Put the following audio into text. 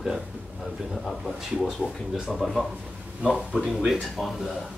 Yeah, I bring her up, but she was walking just now, but not putting weight on the.